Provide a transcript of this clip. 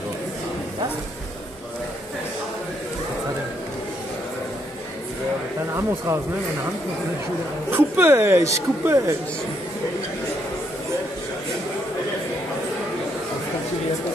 Was? Jetzt hat er. Dein Arm muss raus, ne? Deine Hand muss in die Schule raus. Kupesch, Kupesch.